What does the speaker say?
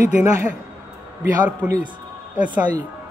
देना है। Bihar police, SI।